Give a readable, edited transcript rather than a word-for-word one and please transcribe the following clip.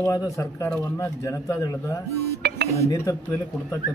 ಸರ್ಕಾರವನ್ನು ಜನತಾದಳದ ನೇತೃತ್ವದಲ್ಲಿ ಕೊಡ್ತಕ್ಕಂಥ.